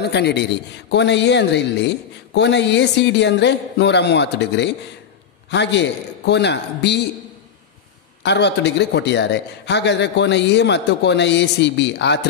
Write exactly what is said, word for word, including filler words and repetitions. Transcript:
ಕಂಡುಹಿಡಿಯಿರಿ. ಕೋನ ಎ ಅಂದರೆ ಇಲ್ಲಿ, ಕೋನ A C D ಅಂದರೆ ನೂರ ಮೂವತ್ತು ಡಿಗ್ರಿ, ಹಾಗೆ ಕೋನ ಬಿ ಅರವತ್ತು ಡಿಗ್ರಿ ಕೊಟ್ಟಿದ್ದಾರೆ. ಹಾಗಾದರೆ ಕೋನ ಎ ಮತ್ತು ಕೋನ A C B ಆ.